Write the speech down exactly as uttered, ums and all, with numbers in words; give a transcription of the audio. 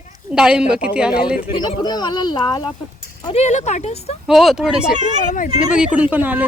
डाळिंब किती आलेले. तिला पूर्ण मला लाल आपण, अरे, याला काटे असतं. हो, थोडेसे. मला माहिती. हे बघ, इकडून पण आले.